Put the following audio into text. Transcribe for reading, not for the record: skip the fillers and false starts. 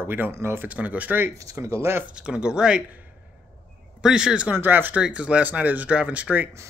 We don't know if it's going to go straight, if it's going to go left, it's going to go right. Pretty sure it's going to drive straight because last night it was driving straight.